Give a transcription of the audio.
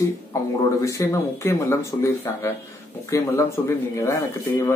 அவங்களோட விஷயமே முக்கியம் இல்லைன்னு சொல்லியிருக்காங்க. முக்கியம் இல்லைன்னு சொல்லி நீங்க தான் எனக்கு தேவை.